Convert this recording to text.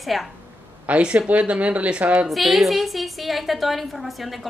SA. Ahí se puede también realizar pedidos. Sí, ahí está toda la información de cómo.